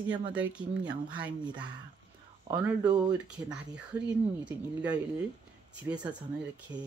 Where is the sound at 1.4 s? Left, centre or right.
Centre.